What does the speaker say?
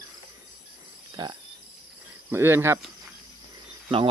ก็ มื้ออื่นครับ น้อง